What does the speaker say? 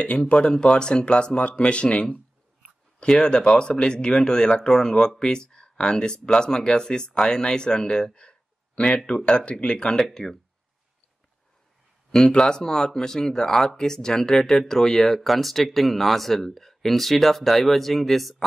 Important parts in plasma arc machining. Here the power supply is given to the electrode and workpiece, and this plasma gas is ionized and made to electrically conductive. In plasma arc machining, the arc is generated through a constricting nozzle. Instead of diverging this